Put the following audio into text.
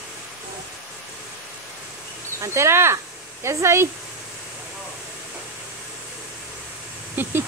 Pantera, ¿qué haces ahí?